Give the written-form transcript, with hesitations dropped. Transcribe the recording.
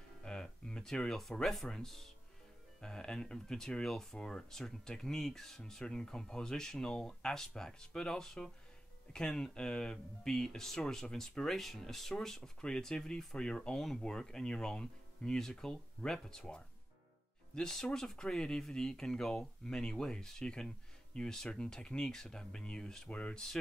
Material for reference and material for certain techniques and certain compositional aspects, but also can be a source of inspiration, a source of creativity for your own work and your own musical repertoire. This source of creativity can go many ways. You can use certain techniques that have been used, whether it's